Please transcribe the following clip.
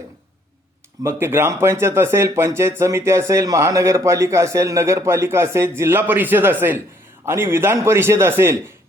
मग ते ग्रामपंचायत असेल, पंचायत समिती असेल, महानगरपालिका असेल, नगरपालिका असेल, जिल्हा परिषद असेल आणि विधान परिषद असेल.